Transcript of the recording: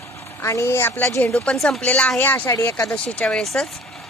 आणि आपला झेंडू पण संपलेला आहे आषाढी एकादशीच्या वेळेसच.